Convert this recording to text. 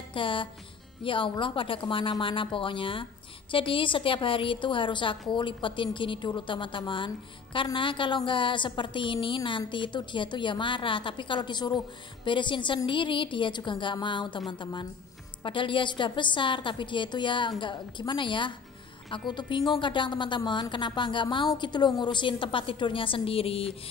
Ya Allah, pada kemana-mana pokoknya. Jadi setiap hari itu harus aku lipetin gini dulu teman-teman, karena kalau nggak seperti ini nanti itu dia tuh ya marah. Tapi kalau disuruh beresin sendiri dia juga nggak mau teman-teman. Padahal dia sudah besar, tapi dia itu ya nggak gimana ya. Aku tuh bingung kadang teman-teman, kenapa nggak mau gitu loh ngurusin tempat tidurnya sendiri.